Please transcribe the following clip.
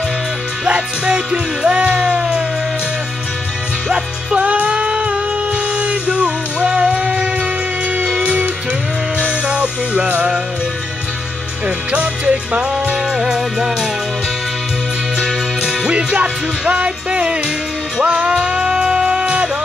Let's make it last. Let's find a way. Turn out the light and come take my hand now. We've got tonight, babe. Why